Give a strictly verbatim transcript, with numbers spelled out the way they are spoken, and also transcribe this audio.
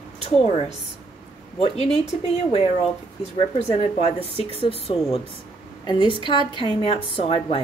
Taurus, what you need to be aware of is represented by the Six of Swords, and this card came out sideways.